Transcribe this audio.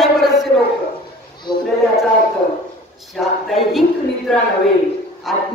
आहे बरेचसे लोक झोपलेले. याचा अर्थ दैहिक निद्रा नव्हे.